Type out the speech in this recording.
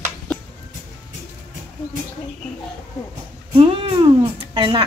Enak.